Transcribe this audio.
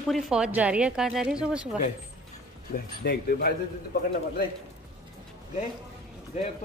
पूरी फौज जा रही है, कहाँ जा रही है सुबह सुबह? गए गए, देख तो भाई, तो पकड़ना पड़ रहा है। गए गए।